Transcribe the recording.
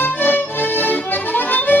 (no speech)